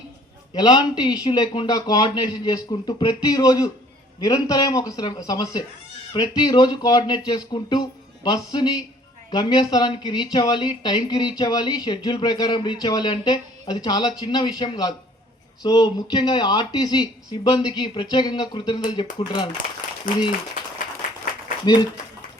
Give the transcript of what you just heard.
ఎలాంటి ఇష్యూ లేకుండా కోఆర్డినేషన్ చేసుకుంటూ ప్రతిరోజు నిరంతరం ఒక సమస్య, ప్రతిరోజు కోఆర్డినేట్ చేసుకుంటూ బస్సుని గమ్యస్థానానికి రీచ్ అవ్వాలి, టైంకి రీచ్ అవ్వాలి, షెడ్యూల్ ప్రకారం రీచ్ అవ్వాలి అంటే అది చాలా చిన్న విషయం కాదు. సో ముఖ్యంగా ఆర్టీసీ సిబ్బందికి ప్రత్యేకంగా కృతజ్ఞతలు చెప్పుకుంటున్నాను. ఇది మీరు.